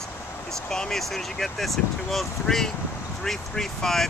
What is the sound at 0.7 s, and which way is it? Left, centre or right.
Speech, centre.